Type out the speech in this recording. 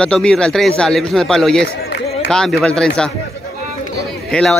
Gato Mirra, el Trenza, le cruzan el palo y es cambio para el Trenza. En la